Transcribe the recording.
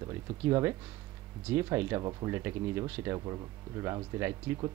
পারি। তো কীভাবে? যে ফাইলটা বা ফোল্ডারটাকে নিয়ে যাবো সেটার উপর মাউস দিয়ে রাইট ক্লিক করতে।